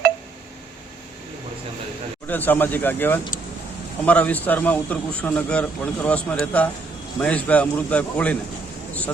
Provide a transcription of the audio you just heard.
પટેલ, સામાજિક આગેવાન. અમારા વિસ્તારમાં ઉત્તર કૃષ્ણનગર વણકરવાસમાં રહેતા મહેશભાઈ અમૃતભાઈ કોળીને.